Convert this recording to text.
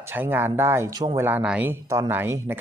ใช้งานได้ช่วงเวลาไหนตอนไหน